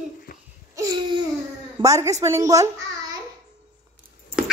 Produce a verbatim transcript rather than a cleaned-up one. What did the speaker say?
बार के स्पेलिंग बोल। आर.